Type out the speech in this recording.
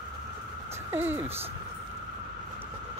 Taves.